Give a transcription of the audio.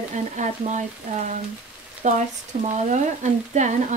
And add my diced tomato, and then